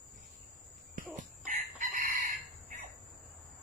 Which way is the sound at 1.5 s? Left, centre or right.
Right.